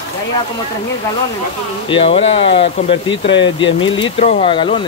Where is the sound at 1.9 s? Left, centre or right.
Centre.